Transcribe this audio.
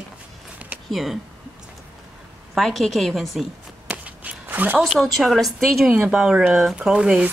Here, YKK you can see. And also check the stitching about the clothes.